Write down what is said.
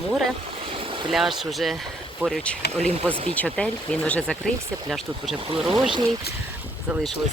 Море. Пляж уже поруч Олімпос Біч Отель, він вже закрився, пляж тут вже порожній. Залишилось.